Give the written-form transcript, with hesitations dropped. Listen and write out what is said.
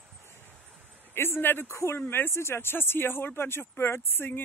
Isn't that a cool message? I just hear a whole bunch of birds singing.